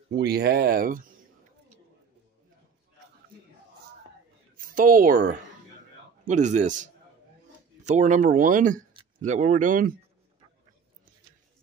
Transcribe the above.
We have Thor. What is this? Thor number 1? Is that what we're doing?